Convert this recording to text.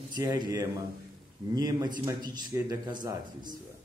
Теорема, не математическое доказательство.